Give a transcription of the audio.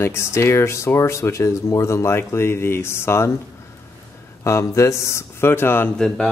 An exterior source, which is more than likely the sun. This photon then